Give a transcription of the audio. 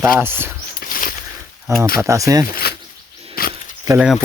Taas. Pataas na yan. Talagang.